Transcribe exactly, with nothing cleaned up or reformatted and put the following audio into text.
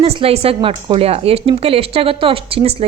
ಸ್ಲೈಸಾಗಿ ಮಾಡ್ಕೊಳ್ಳಿ. ಎಷ್ಟು ನಿಮ್ಮ ಕೈಲಿ ಎಷ್ಟಾಗುತ್ತೋ ಅಷ್ಟು ಚಿನ್ನ ಸ್ಲೈಸ್.